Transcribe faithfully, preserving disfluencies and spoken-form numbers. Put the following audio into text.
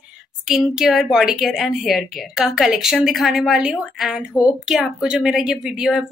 Skin care, body care and hair care का collection दिखाने वाली हूँ। एंड होप कि आपको जो मेरा ये वीडियो है।